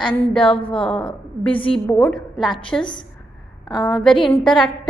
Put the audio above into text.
And the busy board latches, very interactive.